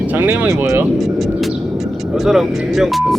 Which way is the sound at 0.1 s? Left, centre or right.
Right.